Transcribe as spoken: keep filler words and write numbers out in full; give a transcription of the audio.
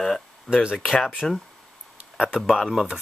Uh, there's a caption at the bottom of the